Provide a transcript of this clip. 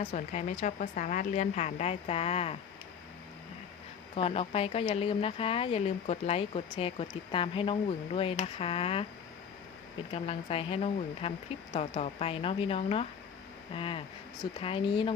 ส่วนใครไม่ชอบก็สามารถเลื่อนผ่านได้จ้า ก่อนออกไปก็อย่าลืมนะคะ อย่าลืมกดไลค์ กดแชร์ กดติดตามให้น้องหวึงด้วยนะคะ เป็นกำลังใจให้น้องหวึงทำคลิปต่อๆไปเนาะพี่น้องเนาะ สุดท้ายนี้น้อง